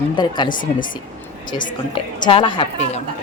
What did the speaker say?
అందరూ కలిసిమెలిసి చేసుకుంటే చాలా హ్యాపీగా ఉంటుంది.